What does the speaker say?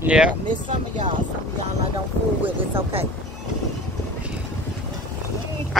Yeah. I miss some of y'all. Some of y'all I don't fool with. It's okay.